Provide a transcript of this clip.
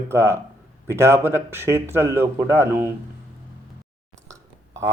యొక్క పిఠాపుర క్షేత్రంలో కూడాను.